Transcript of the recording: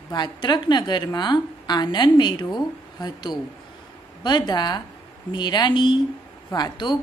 વાત્રક નગરમાં આનંદ મેળો હતો. બધા મેળાની વાતો.